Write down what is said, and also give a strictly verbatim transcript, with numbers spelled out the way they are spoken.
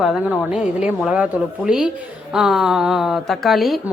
வதங்கின உடனே இதுலேயே மிளகாத்தூள், புளி, தக்காளி.